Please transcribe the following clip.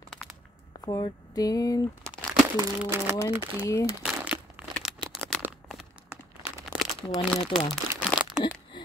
14, 20. Money na to ah.